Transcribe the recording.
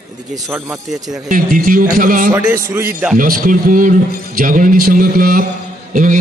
এদিকে শট মারতে যাচ্ছে দেখা দ্বিতীয় খেলা শটে সুরজিৎ দা, লস্করপুর জাগরণী সংঘ ক্লাব এবং।